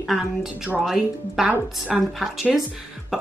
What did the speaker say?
And dry bouts and patches, but